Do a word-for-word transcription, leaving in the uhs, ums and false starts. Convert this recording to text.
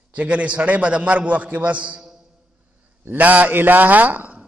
چې ګنې سړی به د مرګ وخت کې بس لا اله.